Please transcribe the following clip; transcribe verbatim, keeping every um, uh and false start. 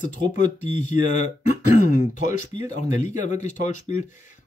Truppe, die hier toll spielt, auch in der Liga wirklich toll spielt.